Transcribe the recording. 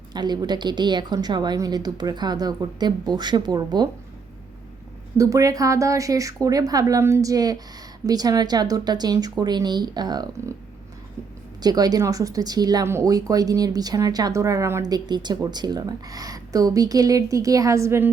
আর লেবুটা কেটেই এখন সবাই মিলে দুপুরে খাওয়া দাওয়া করতে বসে পড়বো। দুপুরে খাওয়া দাওয়া শেষ করে ভাবলাম যে বিছানার চাদরটা চেঞ্জ করে নেই। যে কয়দিন অসুস্থ ছিলাম ওই কয়দিনের বিছানার চাদর আর আমার দেখতে ইচ্ছে করছিল না। তো বিকেলের দিকে হাজব্যান্ড।